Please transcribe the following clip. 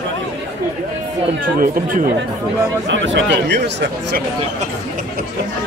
Comme tu veux, comme tu veux. Ah, mais c'est encore mieux ça.